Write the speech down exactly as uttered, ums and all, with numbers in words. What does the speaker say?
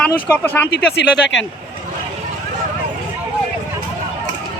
মানুষ কত শান্তিতে ছিল দেখেন।